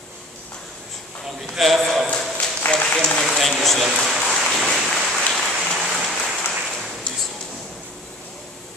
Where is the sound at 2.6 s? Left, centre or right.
Centre.